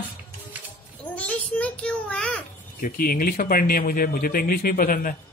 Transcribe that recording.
English में क्यों है? क्योंकि इंग्लिश में पढ़नी है मुझे, मुझे तो इंग्लिश में ही पसंद है।